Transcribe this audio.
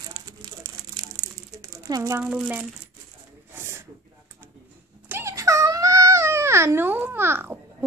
หนังยางรูแมน กลิ่นหอมมากอะนุ่มอ่ะโอ้โห